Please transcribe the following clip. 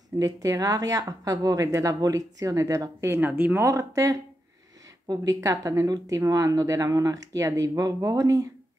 Letteraria a favore dell'abolizione della pena di morte, pubblicata nell'ultimo anno della monarchia dei Borboni.